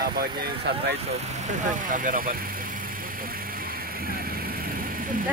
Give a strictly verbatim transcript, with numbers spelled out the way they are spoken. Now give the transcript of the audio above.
Abangan niyo yung sunrise, oh. Cameraman.